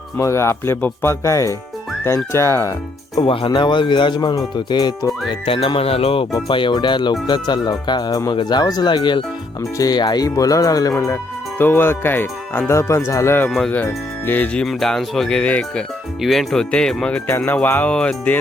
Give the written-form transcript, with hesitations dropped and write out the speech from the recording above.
मग आपले बाप्पा काय त्यांच्या वाहनावर विराजमान होत होते. तो त्यांना म्हणालो, बाप्पा एवढ्या लवकर चालला का? मग जावंच लागेल, आमचे आई बोलावं लागले. म्हणलं तोवर काय अंधार पण झालं. मग लेझिम डान्स वगैरे एक इव्हेंट होते. मग त्यांना वाव देत.